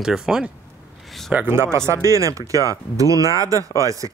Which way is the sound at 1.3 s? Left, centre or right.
Right.